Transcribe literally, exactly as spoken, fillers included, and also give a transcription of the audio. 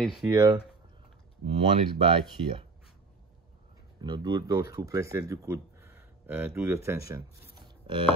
Is here, one is back here. You know, do those two places you could, uh, do the tension. Uh,